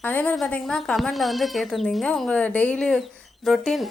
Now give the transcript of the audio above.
அதே மாதிரி பார்த்திங்கன்னா கமெண்டில் வந்து கேட்டிருந்தீங்க, உங்கள் டெய்லி ரொட்டீன்.